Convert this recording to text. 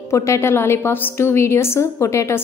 Potato lollipops 2 videos, potatoes.